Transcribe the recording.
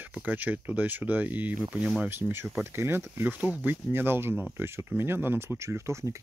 Покачать туда и сюда, и мы понимаем, с ними все в порядке или нет, люфтов быть не должно. То есть вот у меня в данном случае люфтов никаких.